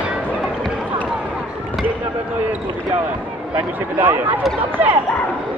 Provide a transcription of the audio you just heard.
Gdzieś na pewno jest, bo widziałem. Tak mi się wydaje. Dobrze.